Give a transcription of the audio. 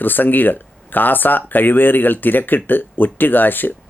ക്രിസംഗികൾ, കാസ കഴിവേറികൾ തിരക്കിട്ട് ഒറ്റുകാശ്.